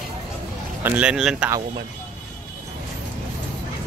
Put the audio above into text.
Mình lên tàu của mình.